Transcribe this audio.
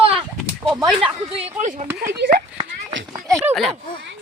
ઓ મઈ નાખું તો એક ઓલી શરદી થઈ ગઈ છે. અલ્યા.